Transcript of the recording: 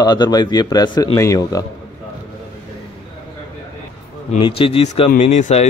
Otherwise ये press नहीं होगा। नीचे जी इसका मिनी साइज।